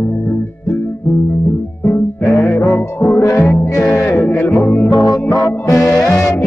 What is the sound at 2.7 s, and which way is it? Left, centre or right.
Music, left.